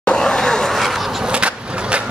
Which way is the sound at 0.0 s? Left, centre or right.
Centre.